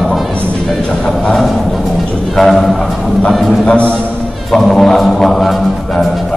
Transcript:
Provinsi DKI Jakarta untuk mewujudkan akuntabilitas pengelolaan keuangan dan.